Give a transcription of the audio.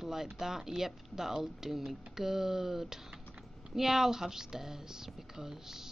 Like that. Yep, that'll do me good. Yeah, I'll have stairs because